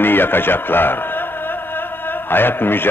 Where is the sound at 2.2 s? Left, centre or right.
Left.